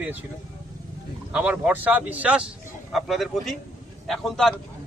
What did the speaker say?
পেয়েছিল। আমার ভরসা, বিশ্বাস আপনাদের প্রতি। এখন তার।